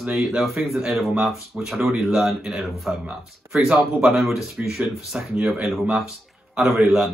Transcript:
There were things in A-level maths which I'd already learned in A-level further maths. For example, binomial distribution for second year of A-level maths, I'd already learned.